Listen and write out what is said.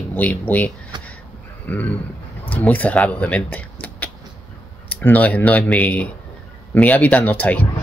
Muy, muy, muy cerrados de mente. No es mi hábitat, no está ahí.